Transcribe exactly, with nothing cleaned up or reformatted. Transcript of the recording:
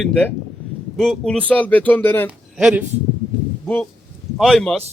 Bu ulusal beton denen herif, bu Aymaz.